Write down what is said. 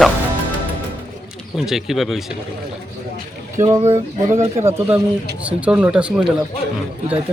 কোন চাই, কিভাবে হয়েছে ঘটনাটা? কীভাবে, গতকালকে রাতে তো আমি শিলচর 9টার সময় গেলাম, যাইতে।